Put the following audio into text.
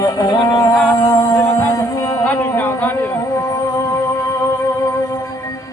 ท่าดึงดาวท่านี่แหละ